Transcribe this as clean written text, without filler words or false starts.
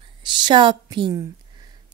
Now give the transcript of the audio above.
Shopping.